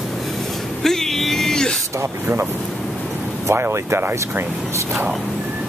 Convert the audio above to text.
Stop, you're gonna violate that ice cream. Stop.